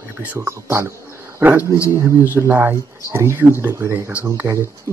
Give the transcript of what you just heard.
एपिसोडको पालो। र आज पनि चाहिँ हामी हजुरलाई रिभ्यू दिन गइरहेका छौँ ग्याजेट।